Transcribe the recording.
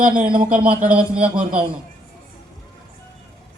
గారిని రెండు ముక్కలు మాట్లాడవలసిందిగా కోరుతా ఉన్నాం.